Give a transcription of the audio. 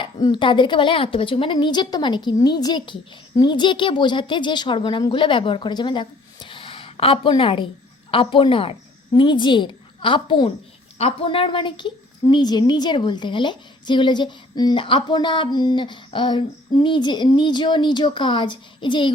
তাদেরকে বলা হয় আত্মবাচক। মানে নিজের তো মানে কি? নিজেকে, নিজেকে বোঝাতে যে সর্বনামগুলো ব্যবহার করে। যেমন দেখো, আপনারে, আপনার, নিজের, আপন। আপনার মানে কি? নিজের। নিজের বলতে গেলে যেগুলো যে আপনা, নিজে, নিজ নিজ কাজ, এই যে।